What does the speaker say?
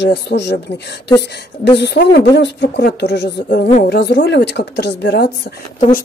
Служебный. То есть, безусловно, будем с прокуратурой, ну, разруливать, как-то разбираться, потому что